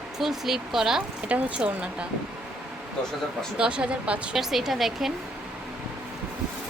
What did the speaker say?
Full sleeve করা। এটা হচ্ছে ওড়নাটা। 10,500। 10,500। এটা দেখেন।